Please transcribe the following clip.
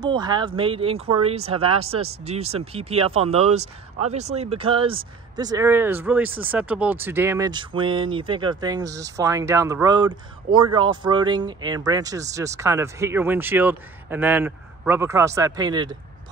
People have made inquiries, have asked us to do some PPF on those, obviously because this area is really susceptible to damage when you think of things just flying down the road or you're off-roading and branches just kind of hit your windshield and then rub across that painted